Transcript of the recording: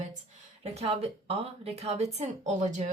Rekabetin olacağı.